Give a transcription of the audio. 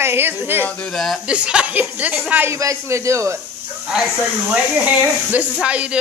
People don't do that. This is how you basically do it. All right, so you wet your hair. This is how you do.